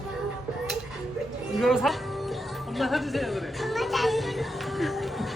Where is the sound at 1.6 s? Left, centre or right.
Centre.